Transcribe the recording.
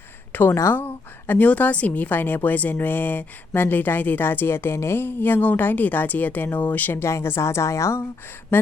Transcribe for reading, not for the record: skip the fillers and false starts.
ထို့နောက်အမျိုးသားဆီမီးဖိုင်နယ်ပွဲစဉ်တွင်မန္တလေးတိုင်းဒေသကြီးအသင်းနှင့်ရန်ကုန်တိုင်းဒေသကြီးအသင်းတို့ယှဉ်ပြိုင်ကစားကြရာမ